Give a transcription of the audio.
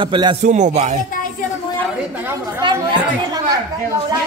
Una pelea sumo, va. Está diciendo, me voy a.